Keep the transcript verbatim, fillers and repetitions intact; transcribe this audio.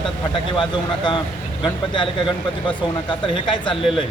फटाके वाजवू नका, गणपती आले का गणपती बसवू नका. तर हे काय चाललेलं आहे?